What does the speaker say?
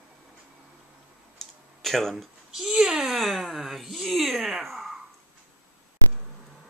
Kill him. Yeah! Yeah!